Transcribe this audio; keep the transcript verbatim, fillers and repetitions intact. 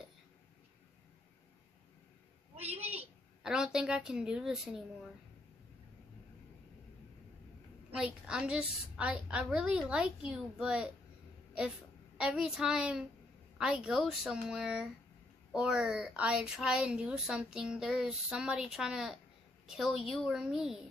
What do you mean? I don't think I can do this anymore. Like, I'm just, I, I really like you, but if every time I go somewhere or I try and do something, there's somebody trying to kill you or me.